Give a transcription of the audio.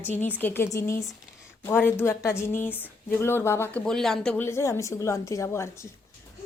জিনিস, কেকের জিনিস, ঘরের দু একটা জিনিস যেগুলো ওর বাবাকে বললে আনতে ভুলে যায়, আমি সেগুলো আনতে যাবো আর কি।